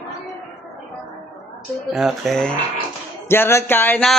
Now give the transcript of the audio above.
Okay. Gerald, kain na.